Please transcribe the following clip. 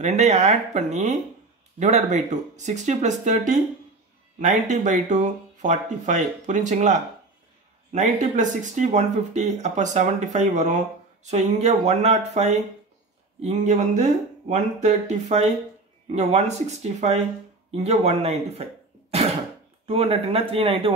ரெண்டையும் ஆட் பண்ணி divided by 2. 60 plus 30 90 by 2 45. புரிஞ்சுங்களா? 90 plus 60 150, அப்போ 75 வரும். ஸோ இங்கே 105, இங்கே வந்து 135, இங்கே 165, இங்கே 195. 200னா 390.